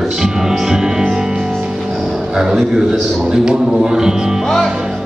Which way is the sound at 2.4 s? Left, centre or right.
Centre.